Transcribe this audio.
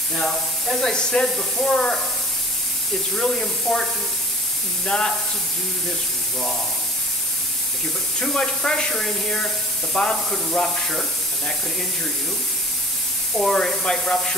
Now, as I said before, it's really important not to do this wrong. If you put too much pressure in here, the bomb could rupture, and that could injure you, or it might rupture.